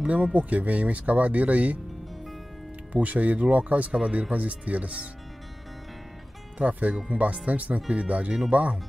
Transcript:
Problema porque vem uma escavadeira aí, puxa aí do local, a escavadeira com as esteiras. Trafega com bastante tranquilidade aí no barro.